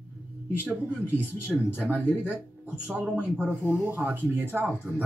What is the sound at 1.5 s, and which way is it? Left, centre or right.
Speech, centre.